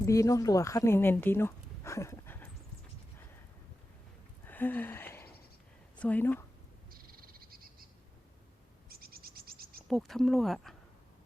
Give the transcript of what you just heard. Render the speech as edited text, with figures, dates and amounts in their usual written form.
ดีเนาะหลัวข้างนี้เน้นดีเนาะ สวยเนาะ ปลูกทำรั้ว